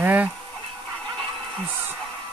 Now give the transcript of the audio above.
ね。よし。